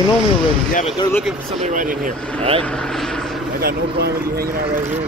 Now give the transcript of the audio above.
They know me already. Yeah, but they're looking for somebody right in here, all right? I got no problem with you hanging out right here.